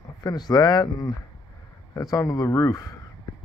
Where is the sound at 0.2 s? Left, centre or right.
Left.